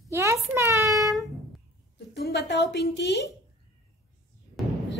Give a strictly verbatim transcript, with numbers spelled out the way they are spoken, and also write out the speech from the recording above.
Yes ma'am. तो तुम बताओ पिंकी।